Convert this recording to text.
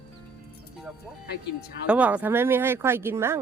ให้กินเช้า เขาบอกทำไมไม่ให้ค่อยกินบ้าง